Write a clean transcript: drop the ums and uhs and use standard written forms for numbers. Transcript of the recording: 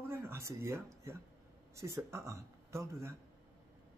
Over there? I said, yeah. She said, uh-uh, don't do that.